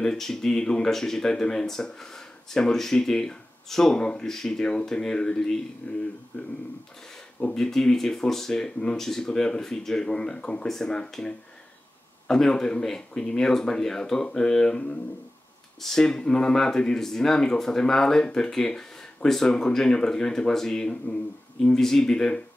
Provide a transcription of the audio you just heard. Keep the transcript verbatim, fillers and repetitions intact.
L C D, lunga cecità e demenza. Siamo riusciti, sono riusciti a ottenere degli eh, obiettivi che forse non ci si poteva prefiggere con, con queste macchine, almeno per me, quindi mi ero sbagliato. Eh, se non amate l'iris dinamico fate male, perché questo è un congegno praticamente quasi mh, invisibile.